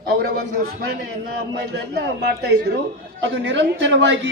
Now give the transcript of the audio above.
ಅವರ ಒಂದು ಸ್ಮರಣೆಯನ್ನು ಅಮ್ಮ ಎಲ್ಲ ಮಾಡ್ತಾ ಇದ್ರು. ಅದು ನಿರಂತರವಾಗಿ.